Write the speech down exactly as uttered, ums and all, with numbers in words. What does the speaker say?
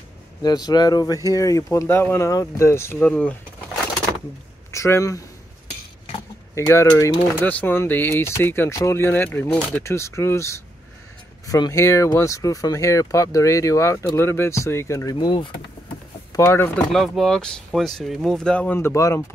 That's right over here. You pull that one out, this little trim. You gotta remove this one, the A C control unit. Remove the two screws from here, one screw from here, pop the radio out a little bit so you can remove part of the glove box. Once you remove that one, the bottom